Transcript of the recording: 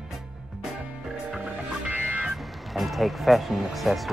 And take fashion accessories.